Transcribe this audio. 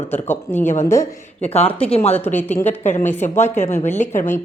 கொடுத்துருக்கோம். நீங்கள் வந்து இது கார்த்திகை மாதத்துடைய திங்கட்கிழமை, செவ்வாய்க்கிழமை, வெள்ளிக்கிழமை